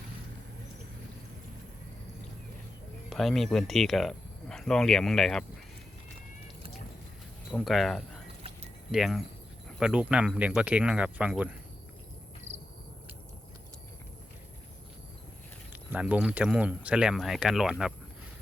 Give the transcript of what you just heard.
ไผมีพื้นที่ก็ ลองเลี้ยงเบิ่งได้ครับ ผมก็ เลี้ยงปลาดุกนำเลี้ยงปลาเข็งนะครับฟังคุณ ด้านบนจะมุ่งแสลมให้กันร้อนครับ